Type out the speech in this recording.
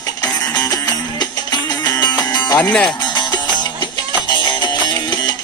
Anne.